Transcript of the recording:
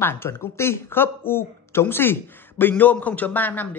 Bản chuẩn công ty, khớp U chống xì, bình nhôm 0.35.